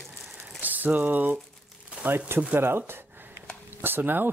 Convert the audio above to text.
So I took that out. So now